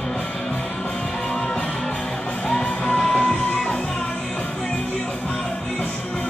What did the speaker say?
You keep lying when you ought to be true.